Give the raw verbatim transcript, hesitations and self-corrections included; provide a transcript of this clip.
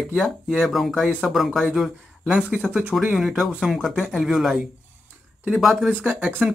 किया, ये है ब्रोंकाई, सब ब्रोंकाई, जो लंग्स की सबसे छोटी यूनिट है उसे हम कहते हैं एल्वियोलाई। चलिए बात करें इसका एक्शन।